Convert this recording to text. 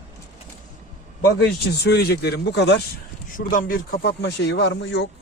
Bagaj için söyleyeceklerim bu kadar. Şuradan bir kapatma şeyi var mı? Yok.